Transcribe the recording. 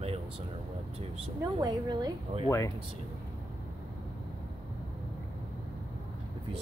Males in their web too. So No way, really? Way. Oh yeah, I can see them. If you